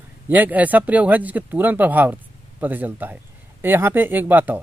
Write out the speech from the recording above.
यह एक ऐसा प्रयोग है जिसके तुरंत प्रभाव पता चलता है। यहाँ पे एक बात और।